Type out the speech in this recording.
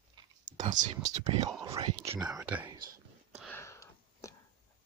That seems to be all the rage nowadays.